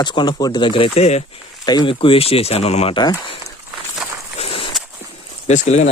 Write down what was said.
Rachakonda fort దగ్గర అయితే time ఎక్కువ వేస్ట్ చేశాను అనమాట. బేసికల్గా.